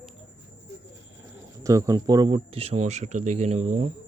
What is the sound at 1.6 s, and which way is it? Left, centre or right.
Speech, centre.